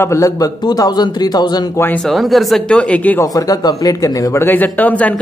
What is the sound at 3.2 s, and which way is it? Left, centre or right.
Speech, left.